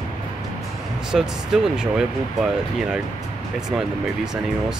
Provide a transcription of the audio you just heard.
So it's still enjoyable, but, you know, it's not in the movies anymore.